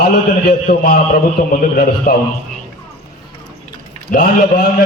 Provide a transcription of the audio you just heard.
ఆలోచన చేస్తూ మా ప్రభుత్వం ముందుకు నడుస్తా ఉంది. దానిలో భాగంగా.